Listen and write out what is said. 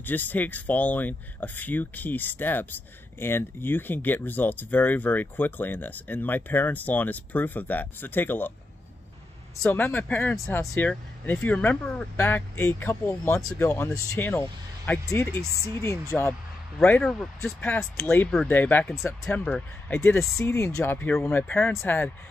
It just takes following a few key steps and you can get results very, very quickly in this. And my parents' lawn is proof of that. So take a look. So I'm at my parents' house here, and if you remember back a couple of months ago on this channel, I did a seeding job right or just past Labor Day back in September. I did a seeding job here when my parents had